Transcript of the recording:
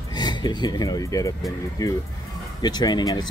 You know, you get up and you do your training, and it's